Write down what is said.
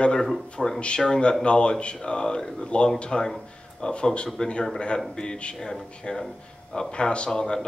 Together for and sharing that knowledge, the long time folks who've been here in Manhattan Beach and can pass on that.